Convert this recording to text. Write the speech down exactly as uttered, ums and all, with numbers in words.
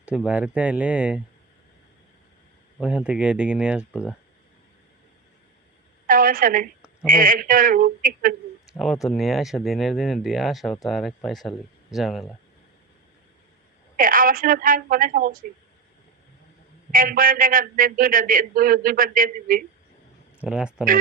তুই বাড়িতে আইলে ওইখান থেকে এদিকে নিয়ে আসবো যা। সমস্যা নেই, আবার একেবারে ঠিক করে দিবি। আবার তো নিয়ে আসা দিনের দিনে দিয়ে আসাও তো আর এক পয়সালি ঝামেলা। আমার সাথে থাকবো না, সমস্যা কি? একবারের জায়গা দুইটা দিয়ে- দুই- দুইবার দিয়ে দিবি। রাস্তা না।